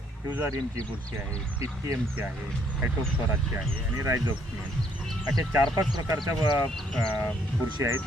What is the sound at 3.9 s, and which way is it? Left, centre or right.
Speech, right.